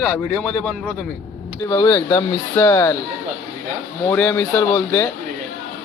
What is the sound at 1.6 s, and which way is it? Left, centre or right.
Speech, centre.